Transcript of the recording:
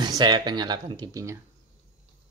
Saya akan nyalakan TV-nya.